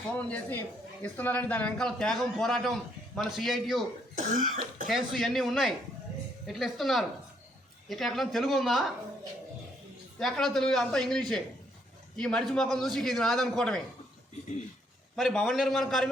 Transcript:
Phone చేసి ఇస్తున్నారని దాని వెనకాల త్యాగం, పోరాటం, మన సిఐటియు కేసు ఇవన్నీ ఉన్నాయి. ఇట్లా ఇస్తున్నారు. ఇక్కడ ఎక్కడ తెలుగు ఉందా? ఎక్కడ తెలుగు? అంతా ఇంగ్లీషే. ఈ మనిషి ముఖం చూసి ఇది నాదనుకోవడమే. మరి భవన నిర్మాణ కార్మికులు.